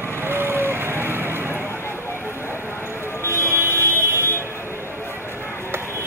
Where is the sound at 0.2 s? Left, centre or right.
Right.